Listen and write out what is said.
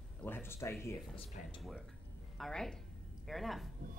We'll have to stay here for this plan to work. All right, fair enough.